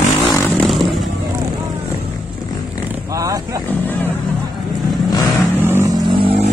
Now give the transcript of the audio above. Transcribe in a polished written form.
Mana?